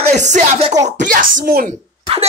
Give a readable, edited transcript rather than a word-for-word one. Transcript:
Enterese avèk yon pyès moun. Tande.